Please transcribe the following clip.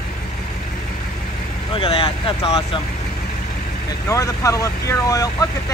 Look at that. That's awesome. Ignore the puddle of gear oil. Look at